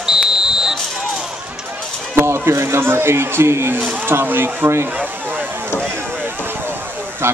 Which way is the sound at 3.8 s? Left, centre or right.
Right.